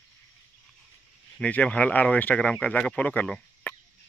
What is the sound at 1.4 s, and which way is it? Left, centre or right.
Speech, centre.